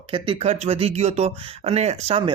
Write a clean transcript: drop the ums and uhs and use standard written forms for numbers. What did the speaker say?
ખેતી ખર્ચ વધી ગયો હતો અને સામે.